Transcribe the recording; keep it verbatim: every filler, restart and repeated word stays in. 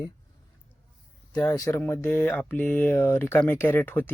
त्या आयशरमध्ये आपली अ, रिकामे कॅरेट होती.